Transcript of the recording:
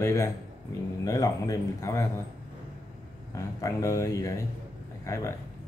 Đây ra mình nới lỏng nó để mình tháo ra thôi. Tăng đơ gì đấy, đại khái vậy.